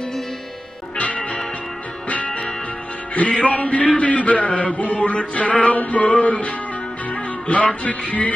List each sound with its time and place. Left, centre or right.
0.9 s music: left